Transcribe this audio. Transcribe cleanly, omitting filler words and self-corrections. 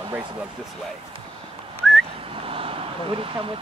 Raise the gloves this way. Would he come with?